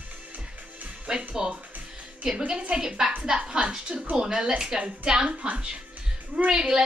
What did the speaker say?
With 4. Good, we're going to take it back to that punch to the corner. Let's go down and punch. Really let